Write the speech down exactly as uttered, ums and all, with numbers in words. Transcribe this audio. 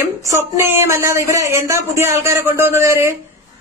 സ്വപ്നയെയും അല്ലാതെ ഇവര് എന്താ പുതിയ ആൾക്കാരെ കൊണ്ടുവന്നത് ഇവര്?